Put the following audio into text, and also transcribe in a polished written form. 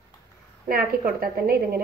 ഇങ്ങനെ ആക്കി കൊടുത്താൽ തന്നെ ഇതിങ്ങനെ.